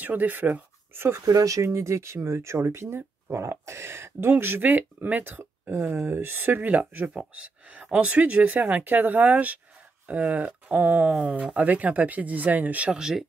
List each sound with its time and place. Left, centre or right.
0.0 s speech: right
1.2 s speech: right
5.4 s speech: right